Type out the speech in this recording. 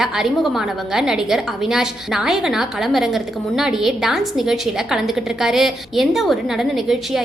அறிமுகமானவங்க நடிகர் அவினாஷ். நாயகனா களமிறங்கிறதுக்கு முன்னாடியே டான்ஸ் நிகழ்ச்சியில கலந்துகிட்டு இருக்காரு. எந்த ஒரு நடன நிகழ்ச்சியா